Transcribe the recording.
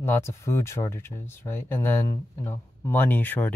Lots of food shortages, right? And then, money shortages.